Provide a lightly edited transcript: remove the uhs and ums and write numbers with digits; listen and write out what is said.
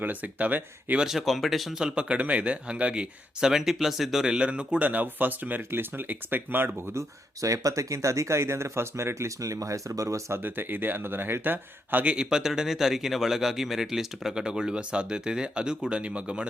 ಸಿಗ್ತವೆ. ಈ ವರ್ಷ ಕಾಂಪಿಟೇಷನ್ ಸ್ವಲ್ಪ ಕಡಿಮೆ ಇದೆ. ಹಾಗಾಗಿ 70+ ಇದ್ದವರೆಲ್ಲರನ್ನೂ ಕೂಡ ನಾವು ಫಸ್ಟ್ ಮೆರಿಟ್ ಲಿಸ್ಟ್ನಲ್ಲಿ ಎಕ್ಸ್ಪೆಕ್ಟ್ ಮಾಡಬಹುದು. ಸೊ 70ಕ್ಕಿಂತ ಅಧಿಕ ಇದೆ ಅಂದರೆ ಫಸ್ಟ್ ಮೆರಿಟ್ ಲಿಸ್ಟ್ನಲ್ಲಿ ನಿಮ್ಮ ಹೆಸರು ಬರುವ ಸಾಧ್ಯತೆ ಇದೆ ಅನ್ನೋದನ್ನ ಹೇಳ್ತಾ, ಹಾಗೆ 22ನೇ ತಾರೀಕಿನ ಒಳಗಾಗಿ ಮೆರಿಟ್ ಲಿಸ್ಟ್ ಪ್ರಕಟಗೊಳ್ಳುವ ಸಾಧ್ಯತೆ ಇದೆ. ಅದು ಕೂಡ ನಿಮ್ಮ ಗಮನ.